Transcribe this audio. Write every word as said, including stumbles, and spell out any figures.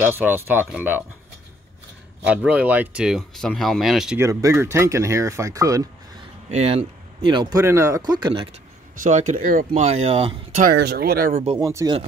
That's what I was talking about. I'd really like to somehow manage to get a bigger tank in here if I could, and you know, put in a, a quick connect so I could air up my uh, tires or whatever. But once again,